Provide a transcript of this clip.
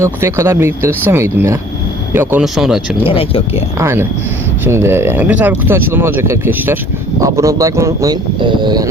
Kutuya kadar biriktirse miydim ya? Yok, onu sonra açarım, değil mi? Gerek yok ya. Aynen. Şimdi yani güzel bir kutu açılımı olacak arkadaşlar. Abone olmayı unutmayın. Yani.